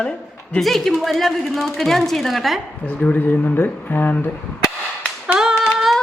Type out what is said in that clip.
ജയിക്കും. എല്ലാം നോക്ക്, ഞാൻ ചെയ്തോട്ടെ. ഡ്യൂട്ടി ചെയ്യുന്നുണ്ട് ആൻഡ്. ആ.